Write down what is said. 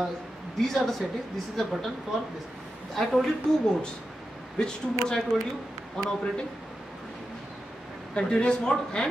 These are the settings. This is a button for this. I told you two modes. Which two modes I told you on operating? Continuous mode and